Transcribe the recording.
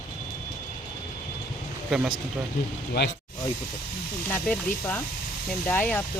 నా పేరు దీప. మేము దాయి యాప్.